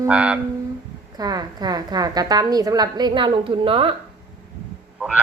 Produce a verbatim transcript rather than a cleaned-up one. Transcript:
ครับ ค่ะค่ะค่ะก็ตามนี้สำหรับเลขหน้าลงทุนเนาะ บน